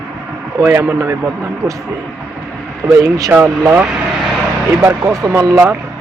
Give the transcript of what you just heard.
ওই আমার নামে বদনাম করছে। তবে ইনশাআল্লাহ এবার কসম আল্লাহর।